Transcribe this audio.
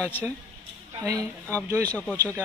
છે. અહીં આપ જોઈ શકો છો કે.